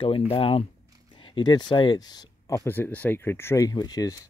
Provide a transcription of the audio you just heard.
Going down. He did say it's opposite the sacred tree, which is